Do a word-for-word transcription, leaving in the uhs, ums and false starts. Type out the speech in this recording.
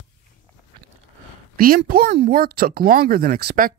The important work took longer than expected.